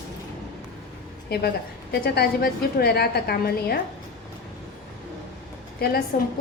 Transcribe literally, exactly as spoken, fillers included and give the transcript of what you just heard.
हे बघा, त्याच्यात अजिबात गिठोळ्या राहता कामा नाही. हा, त्याला संपूर्ण.